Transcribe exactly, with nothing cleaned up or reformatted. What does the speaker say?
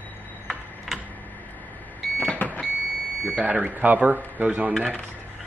Your battery cover goes on next.